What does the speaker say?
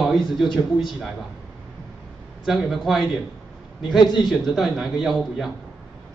好意思，就全部一起来吧，这样有没有快一点？你可以自己选择到底哪一个要或不要。